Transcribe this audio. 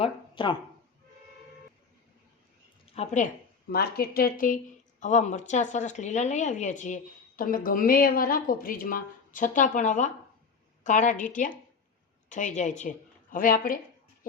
3. આપણે માર્કેટેથી આવા મરચાં સરસ લીલા લઈ આવીએ છીએ. તમે ગમે એવા રાખો ફ્રીજમાં, છતાં પણ આવા કાળા ડીટિયા થઈ જાય છે. હવે આપણે